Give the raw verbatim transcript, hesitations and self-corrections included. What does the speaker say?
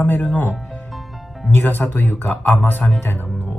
メルの苦さというか甘さみたいなもの。